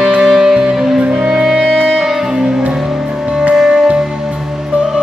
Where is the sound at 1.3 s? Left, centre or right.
Centre.